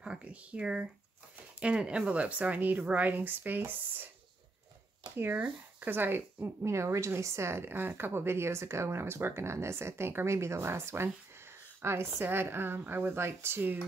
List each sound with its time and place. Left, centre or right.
0.0 s a woman's voice: centre
5.1 s speech: right